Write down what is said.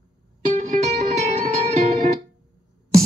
(no speech)